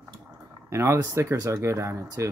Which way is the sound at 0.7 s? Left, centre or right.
Right.